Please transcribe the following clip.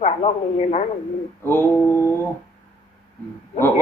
ว่าลองมึงเนี่ยนะ โอ้